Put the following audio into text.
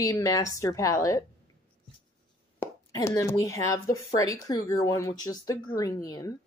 Master Palette. And then we have the Freddy Krueger one, which is the green.